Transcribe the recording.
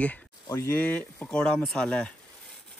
और ये पकौड़ा मसाला है।